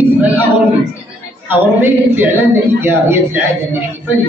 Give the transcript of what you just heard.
Aɣrumi. Aɣrumi fiɛlan iga yat lɛada n liḥtifal.